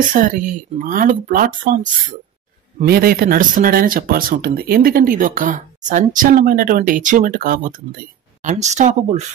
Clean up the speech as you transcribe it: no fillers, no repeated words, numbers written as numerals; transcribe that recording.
ఒకేసారి 4 ప్లాట్ఫామ్స్ మీదైతే నడుస్తున్నాడని చెప్పాల్సి ఉంటుంది. ఎందుకంటే ఇది ఒక సంచలనమైనటువంటి అచీవ్మెంట్ కాబోతుంది. అన్స్టాపబుల్.